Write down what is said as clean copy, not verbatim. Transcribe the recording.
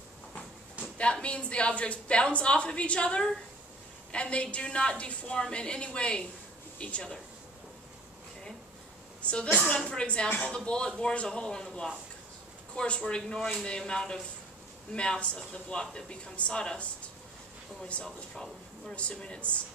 That means the objects bounce off of each other and they do not deform in any way each other. Okay? So this one, for example, the bullet bores a hole in the block. Of course, we're ignoring the amount of mass of the block that becomes sawdust when we solve this problem. We're assuming it's